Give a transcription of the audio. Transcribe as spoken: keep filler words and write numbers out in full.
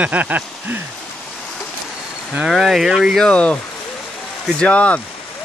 All right, here we go. Good job.